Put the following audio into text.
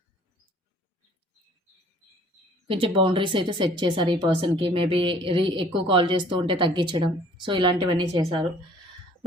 కొంచెం బౌండరీస్ అయితే సెట్ చేశారు ఈ పర్సన్కి. మేబీ ఎక్కువ కాల్ చేస్తూ ఉంటే తగ్గించడం. సో ఇలాంటివన్నీ చేశారు.